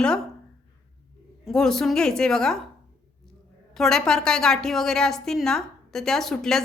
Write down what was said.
घोळसून घ्यायचं आहे बघा. थोड्याफार काय गाठी वगैरे असतील ना तर त्या सुटल्या.